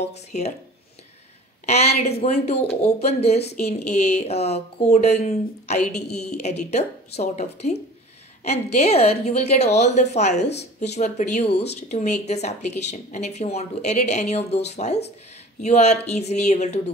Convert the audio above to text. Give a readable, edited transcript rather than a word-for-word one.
Box here, and it is going to open this in a coding IDE editor sort of thing, and there you will get all the files which were produced to make this application. And if you want to edit any of those files, you are easily able to do.